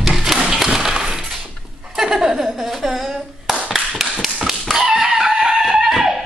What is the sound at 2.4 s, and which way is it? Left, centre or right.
Clapping, centre.